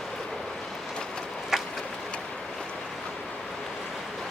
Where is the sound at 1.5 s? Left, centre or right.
Centre.